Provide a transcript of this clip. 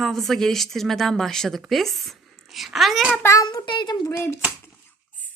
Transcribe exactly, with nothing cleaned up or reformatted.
Hafıza geliştirmeden başladık biz. Arkadaşlar, ben buradaydım. Buraya bitirdim.